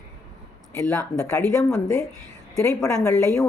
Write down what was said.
எல்லாம் இந்த கடிதம் வந்து திரைப்படங்கள்லையும்.